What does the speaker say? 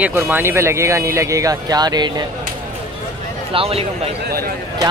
ये कुर्बानी पे लगेगा नहीं लगेगा, क्या रेट है? अस्सलाम वालेकुम भाई, क्या?